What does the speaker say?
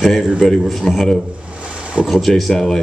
Hey everybody, we're from Hutto. We're called J Satellite.